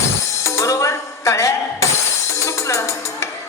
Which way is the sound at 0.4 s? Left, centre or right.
Left.